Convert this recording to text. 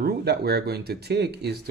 Route that we're going to take is to